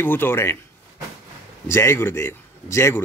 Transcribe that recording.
हो रहे हैं। जय गुरुदेव, जय गुरु।